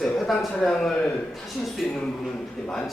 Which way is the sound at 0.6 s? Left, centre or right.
Centre.